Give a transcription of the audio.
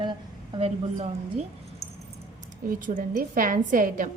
అవైలబుల్లో ఉంది. ఇవి చూడండి, ఫ్యాన్సీ ఐటమ్.